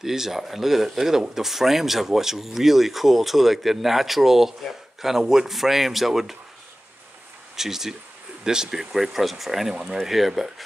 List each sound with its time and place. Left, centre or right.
0.0 s speech: centre
7.5 s speech: centre